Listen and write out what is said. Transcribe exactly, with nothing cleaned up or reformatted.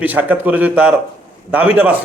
সাক্ষাৎ করে যদি তার দাবিটা বাস্তব।